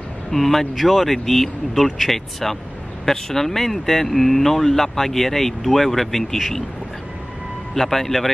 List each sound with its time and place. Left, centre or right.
0.3 s speech: centre
7.7 s speech: centre